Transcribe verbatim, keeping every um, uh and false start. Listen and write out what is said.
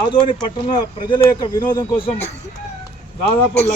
ఆదోని పట్టణ ప్రజల యొక్క వినోదం కోసం దాదాపు.